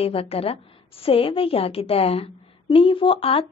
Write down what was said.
ಸೇವಕರ ಸೇವೆಯಾಗಿದೆ. ನೀವು.